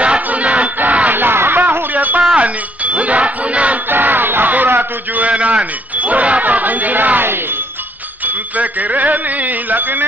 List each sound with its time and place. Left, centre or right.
0.0 s battle cry: right
1.1 s a sound: right
2.0 s a sound: right
2.4 s speech: right
3.9 s crowd: right
5.2 s speech: right